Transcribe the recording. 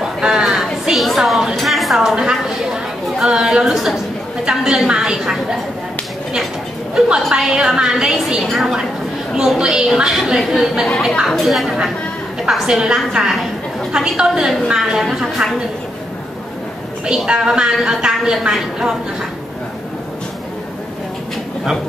4 ซองหรือ5 ซองนะคะ เรารู้สึกประจำเดือนมาอีกค่ะ เนี่ยเพิ่งหมดไปประมาณได้4-5 วันงงตัวเองมากเลยคือมันไปปรับเลือดนะคะไปปรับเซลล์ในร่างกายครั้งที่ต้นเดือนมาแล้วนะคะครั้งหนึ่ง อีกประมาณกลางเดือนมาอีกรอบนะคะ ครับ